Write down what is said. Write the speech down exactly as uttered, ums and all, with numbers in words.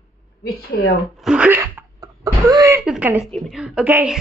Michelle. It's kind of stupid. Okay.